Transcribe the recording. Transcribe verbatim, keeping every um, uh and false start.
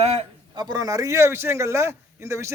அப்புறம் நிறைய விஷயங்கள்ல இந்த விஷயம்.